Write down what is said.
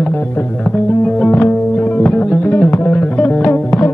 (no speech)